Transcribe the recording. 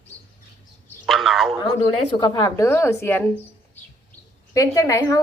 บ่หนาว เอาดูแลสุขภาพเด้อเซียน เป็นจังไดเฮา